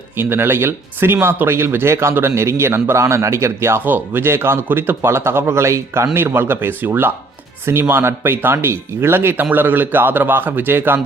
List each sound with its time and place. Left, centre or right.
0.2 s speech: right